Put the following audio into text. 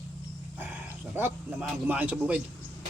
Sarap naman kumain sa bukid.